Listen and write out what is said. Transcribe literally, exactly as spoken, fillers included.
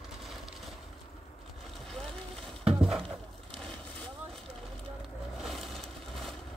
Yavaş yavaş. Yavaş.